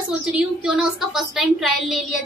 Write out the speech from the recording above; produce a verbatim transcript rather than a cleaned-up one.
सोच रही हूँ क्यों ना उसका first time trial ले लिया।